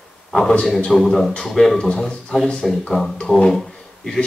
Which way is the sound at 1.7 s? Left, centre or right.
Left.